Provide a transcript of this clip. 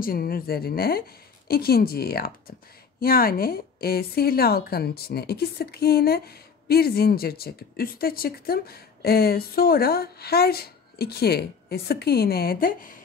Birincinin üzerine ikinciyi yaptım. Yani sihirli halkanın içine iki sık iğne, bir zincir çekip üste çıktım. Sonra her iki sık iğneye de